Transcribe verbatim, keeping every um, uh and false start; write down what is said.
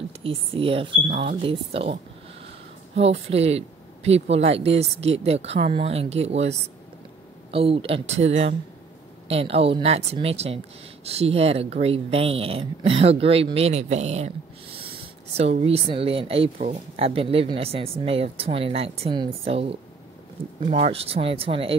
D C F and all this. So hopefully people like this get their karma and get what's owed unto them. And oh, not to mention, she had a gray van, a gray minivan. So recently in April, I've been living there since May of twenty nineteen. So March twenty twenty,